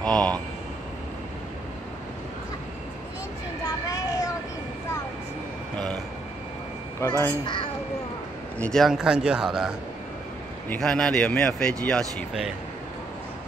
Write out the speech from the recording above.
哦。乖乖，你这样看就好了。你看那里有没有飞机要起飞？